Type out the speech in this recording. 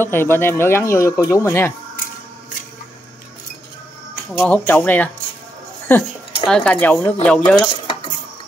Thì bên em nữa gắn vô cô chú mình ha. Con hút chậu đây nè. Ở can dầu nước dầu dơ lắm.